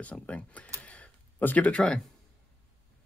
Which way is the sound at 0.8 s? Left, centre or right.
Left.